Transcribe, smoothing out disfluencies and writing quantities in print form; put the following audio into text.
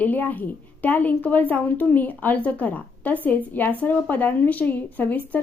आहे. त्या लिंकवर जाऊन तुम्ही अर्ज करा. तसेच या सर्व पदांविषयी सविस्तर.